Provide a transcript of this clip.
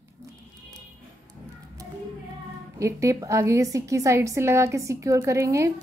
एक टेप आगे की साइड से लगा के सिक्योर करेंगे।